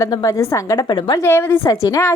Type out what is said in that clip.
പറഞ്ഞ് സങ്കടപ്പെടുമ്പോൾ രേവതി സച്ചിനെ.